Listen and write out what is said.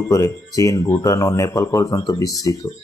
করে চীন, ভুটান ও নেপাল পর্যন্ত বিস্তৃত।